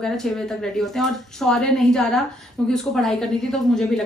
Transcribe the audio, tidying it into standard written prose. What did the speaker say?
वगैरह 6 बजे तक रेडी होते हैं। और शौर्य नहीं जा रहा क्योंकि उसको पढ़ाई करनी थी, तो मुझे भी लगा।